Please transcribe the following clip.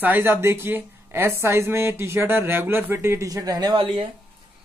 Size आप देखिए, S size में ये टी शर्ट है, रेगुलर फिट ये टी शर्ट रहने वाली है।